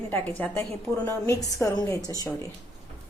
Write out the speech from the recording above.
टाकायचे. आता हे पूर्ण मिक्स करून घ्यायचं शौर्य.